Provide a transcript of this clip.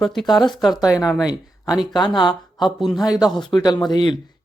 प्रतिकारच करता येणार नाही आणि कान्हा हा पुन्हा एकदा हॉस्पिटलमध्ये येईल.